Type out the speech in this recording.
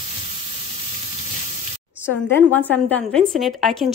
So and then once I'm done rinsing it, I can